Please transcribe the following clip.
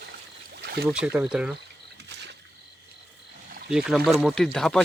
हे बघू शकता मित्रांनो, एक नंबर मोठी धापा.